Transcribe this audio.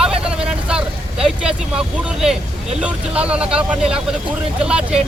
ఆవేదన వినండి సార్. దయచేసి మా గూడూరుని నెల్లూరు జిల్లాలో కలపండి, లేకపోతే గూడూరుని జిల్లా చేయండి.